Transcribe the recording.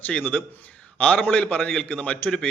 ചെയ്യുന്നത്. ആറന്മുളയിൽ പറഞ്ഞു കേൾക്കുന്ന മറ്റൊരു